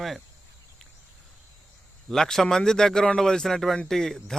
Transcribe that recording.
1,00,000 మంది దగ్గర ఉండవలసినటువంటి.